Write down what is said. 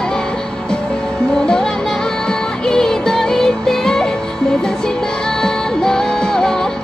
戻らないと言って目指したのは。